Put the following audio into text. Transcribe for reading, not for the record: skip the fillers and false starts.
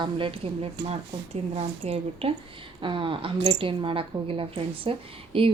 Omelette ಗಿಮ್ಲೆಟ್ ಮಾಡ್ಕೊಂಡು ತಿಂದ್ರೆ ಅಂತ ಹೇಳ್ಬಿಟ್ಟು ಆಮ್ಲೆಟ್ ಏನು ಮಾಡೋಕೆ ಹೋಗಿಲ್ಲ ಫ್ರೆಂಡ್ಸ್. ಈ.